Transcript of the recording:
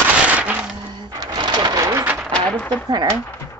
stickers out of the printer.